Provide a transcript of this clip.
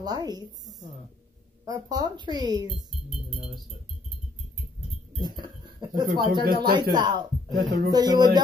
Lights. Huh. Or palm trees. I didn't even notice it. That's why I turned the lights out. That's a So you would